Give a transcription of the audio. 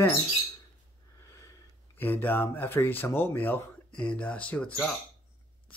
And after I eat some oatmeal and see what's up.